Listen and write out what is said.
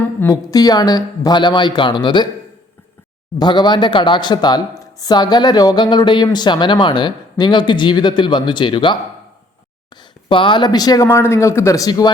മുക്തിയാണ് ഫലമായി കാണുന്നത്. ഭഗവാന്റെ കടാക്ഷത്താൽ സകല രോഗങ്ങളുടെയും ശമനമാണ് നിങ്ങൾക്ക് ജീവിതത്തിൽ വന്നു ചേരുക. പാലഭിഷേകമാണ് നിങ്ങൾക്ക് ദർശിക്കുവാൻ.